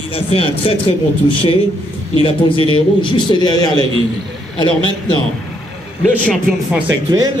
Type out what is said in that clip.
Il a fait un très très bon toucher, il a posé les roues juste derrière la ligne. Alors maintenant, le champion de France actuel,